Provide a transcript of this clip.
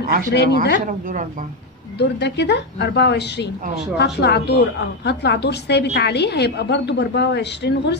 الاخراني ده 10 ودور 4. الدور ده كده 24. هطلع دور ثابت عليه، هيبقى برضو ب 24 غرزة.